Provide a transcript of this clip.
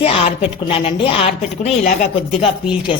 ఆరపెట్టుకున్నానండి. ఆరపెట్టుకుని ఇలాగా కొద్దిగా పీల్.